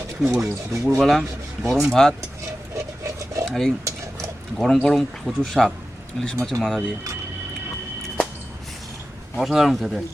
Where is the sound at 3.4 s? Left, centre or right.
Centre.